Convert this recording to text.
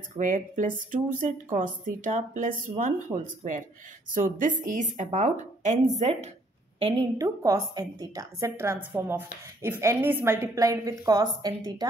Square plus 2z cos theta plus 1 whole square. So this is about nz, n into cos n theta, z transform of, if n is multiplied with cos n theta,